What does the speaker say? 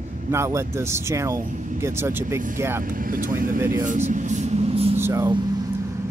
Not let this channel get such a big gap between the videos. So.